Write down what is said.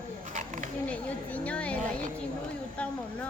Yus niam yus txiv nyob es lawv yeej tsis hlub yus tau npaum no.